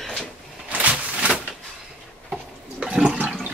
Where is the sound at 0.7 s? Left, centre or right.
Right.